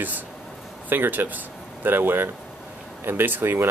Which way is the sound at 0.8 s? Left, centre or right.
Right.